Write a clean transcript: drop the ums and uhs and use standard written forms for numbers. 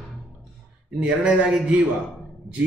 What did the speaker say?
ಇನ್ನು ಎರಡನೇದಾಗಿ ಜೀವ.